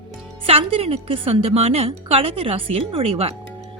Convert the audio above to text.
சந்திரனுக்கு சொந்தமான கடக ராசியில் நுழைவார்.